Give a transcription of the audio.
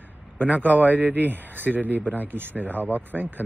Բնակավայրերի սիրելի բնակիչները, հավաքվենք։